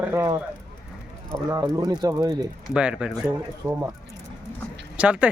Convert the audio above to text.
आपला लोणीचा बैल आहे. बर बर बर सोमा. चालतंय.